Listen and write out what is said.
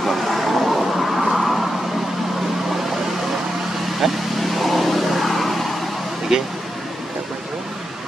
ហ៎អីគេ?